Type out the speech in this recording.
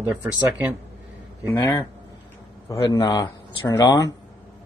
There for a second. In there. Go ahead and turn it on.